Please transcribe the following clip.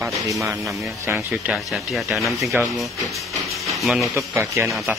5, 6 ya. Yang sudah jadi ada 6, tinggal menutup bagian atas.